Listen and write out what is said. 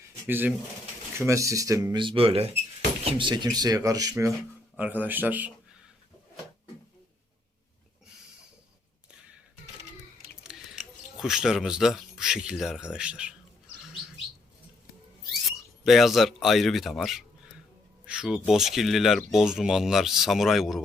Bizim kümes sistemimiz böyle. Kimse kimseye karışmıyor arkadaşlar. Kuşlarımız da bu şekilde arkadaşlar. Beyazlar ayrı bir damar. Şu bozkirliler, bozdumanlar, samuray grubu.